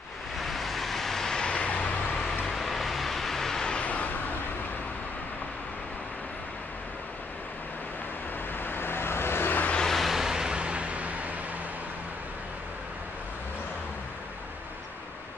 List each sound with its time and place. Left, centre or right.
0.4 s vehicle: centre; by 2.2 s left
2.4 s vehicle: centre
3.8 s vehicle: left
8.6 s vehicle: left
9.8 s a sound: centre; by 11.3 s right